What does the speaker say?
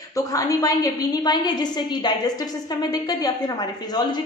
तो खा नहीं पाएंगे, पी नहीं पाएंगे, जिससे कि डाइजेस्टिव सिस्टम में दिक्कत या फिर हमारे फिजियोलॉजिकल।